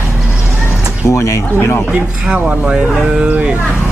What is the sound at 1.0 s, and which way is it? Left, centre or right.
Speech, left.